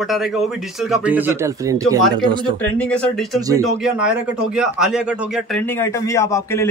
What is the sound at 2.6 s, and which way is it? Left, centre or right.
A man's voice, centre.